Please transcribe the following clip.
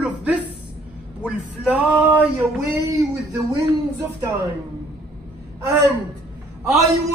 Of this will fly away with the winds of time. And I